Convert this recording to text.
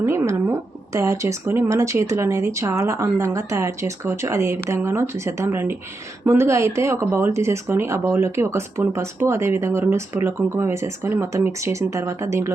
మనము తయారు చేసుకొని మన చేతులు అనేది చాలా అందంగా తయారు చేసుకోవచ్చు. అది ఏ విధంగానో చూసేద్దాం రండి. ముందుగా అయితే ఒక బౌల్ తీసేసుకొని ఆ బౌల్లోకి ఒక స్పూన్ పసుపు, అదేవిధంగా 2 స్పూన్ల కుంకుమ వేసేసుకొని మొత్తం మిక్స్ చేసిన తర్వాత దీంట్లో.